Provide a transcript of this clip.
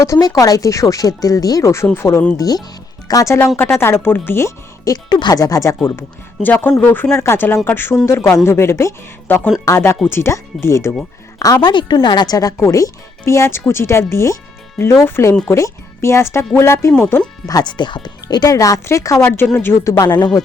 প্রথমে কড়াইতে সর্ষের তেল দিয়ে রসুন ফোড়ন দিয়ে কাঁচা লঙ্কাটা তার উপর দিয়ে একটু ভাজা ভাজা করব। যখন রসুন আর কাঁচা লঙ্কার সুন্দর গন্ধ বেরোবে তখন আদা কুচিটা দিয়ে দেবো। আবার একটু নাড়াচাড়া করেই পেঁয়াজ কুচিটা দিয়ে লো ফ্লেম করে পেঁয়াজটা গোলাপি মতন ভাজতে হবে। এটা রাত্রে খাওয়ার জন্য যেহেতু বানানো হচ্ছে।